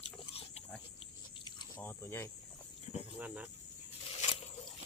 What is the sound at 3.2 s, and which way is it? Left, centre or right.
Cricket, centre.